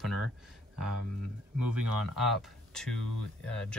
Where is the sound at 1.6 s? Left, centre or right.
Right.